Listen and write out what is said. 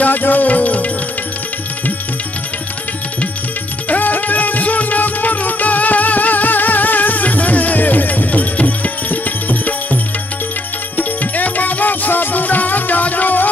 જાજો એ દેશને પરદેશ એ મારા સાધુડા જાજો.